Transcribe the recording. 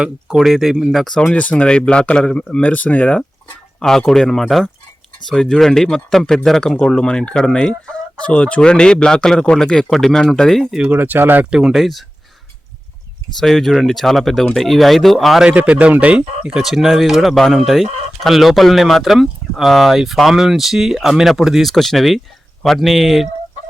కోడి అయితే ఇందాక సౌండ్ చేస్తుంది కదా, ఈ బ్లాక్ కలర్ మెరుస్తుంది కదా, ఆ కోడి అనమాట. సో ఇది చూడండి, మొత్తం పెద్ద రకం కోళ్ళు మన ఇంటికాడ ఉన్నాయి. సో చూడండి, బ్లాక్ కలర్ కోళ్ళకి ఎక్కువ డిమాండ్ ఉంటుంది. ఇవి కూడా చాలా యాక్టివ్ ఉంటాయి. సో ఇవి చూడండి, చాలా పెద్దగా ఉంటాయి. ఇవి 5, 6 అయితే పెద్దగా ఉంటాయి. ఇక చిన్నవి కూడా బాగానే ఉంటాయి. కానీ లోపల ఉన్నాయి మాత్రం ఈ ఫామ్ నుంచి అమ్మినప్పుడు తీసుకొచ్చినవి. వాటిని.